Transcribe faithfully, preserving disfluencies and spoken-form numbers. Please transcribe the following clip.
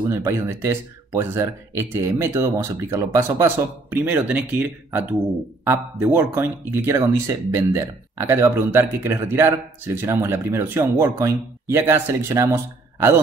Según el país donde estés, puedes hacer este método. Vamos a explicarlo paso a paso. Primero tenés que ir a tu app de WorldCoin y cliquear donde dice vender. Acá te va a preguntar qué querés retirar. Seleccionamos la primera opción, WorldCoin, y acá seleccionamos a dónde.